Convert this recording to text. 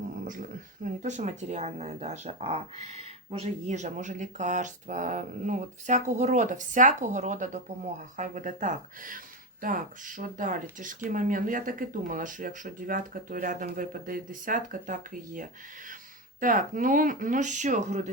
Можливо, ну, не то, що матеріальна даже, а може, їжа, може, лікарства, ну, от всякого рода допомога, хай буде так. Так, що далі? Тяжкий момент. Ну, я так і думала, що якщо дев'ятка, то рядом випаде і десятка, так і є. Так, ну що, груди.